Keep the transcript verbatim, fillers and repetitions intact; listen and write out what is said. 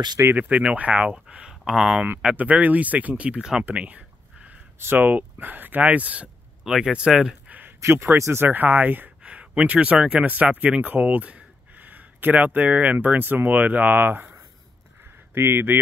State if they know how. Um, at the very least, they can keep you company. So, guys, like I said, fuel prices are high. Winters aren't gonna stop getting cold. Get out there and burn some wood. Uh, the, the